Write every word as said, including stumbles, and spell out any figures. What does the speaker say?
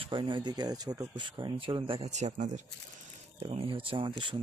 পুষ্করিণী, ওইদিকে ছোট পুষ্করিণী। চলুন দেখাচ্ছি আপনাদের। এবং এই হচ্ছে আমাদের।